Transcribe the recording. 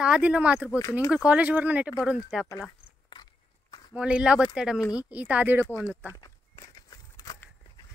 ತಾದಿಲ್ಲ ಮಾತ್ರ both ನಿಂಗುಲ್ college Verna ನೆಟ್ಟೆ ಬರೋಂದಿತ್ತೆ ಅಪ್ಪಲ ಮೋಲ ಇಲ್ಲ ಬತ್ತೆಡ mini ಈ ತಾದಿಡ ಪೋಂದುತ್ತ.